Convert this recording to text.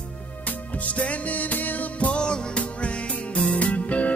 I'm standing in the pouring rain.